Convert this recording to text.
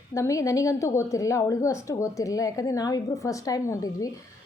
ನನಗಂತೂ ಗೊತ್ತಿರಲಿಲ್ಲ, ಅವಳಿಗೂ ಅಷ್ಟು ಗೊತ್ತಿರಲಿಲ್ಲ. ಯಾಕಂದರೆ ನಾವಿಬ್ಬರು ಫಸ್ಟ್ ಟೈಮ್ ಹೊಂಟಿದ್ವಿ.